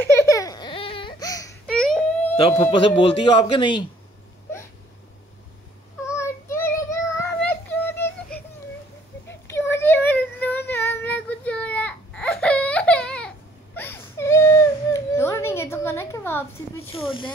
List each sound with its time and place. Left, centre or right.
0.0 s baby cry: centre
1.7 s a sound: centre
2.3 s speech: left
6.0 s child singing: centre
9.5 s child singing: centre
13.7 s whimper: centre
16.9 s snake: left